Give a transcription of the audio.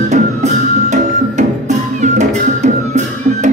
(no speech)